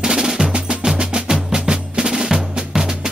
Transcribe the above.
(no speech)